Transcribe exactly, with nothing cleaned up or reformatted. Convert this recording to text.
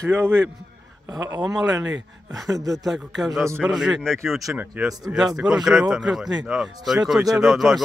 Svi ovi omaleni, da tako kažem, da su imali brži, neki učinak, jeste, jeste, da, brži, konkretan. Ovaj, okretni, da, Stojković je dao dva.